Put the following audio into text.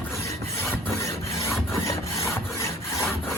(no speech)